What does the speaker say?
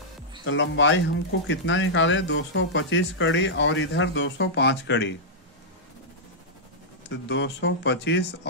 तो लंबाई हमको कितना निकाले, 225 कड़ी और इधर 205 कड़ी, तो 225।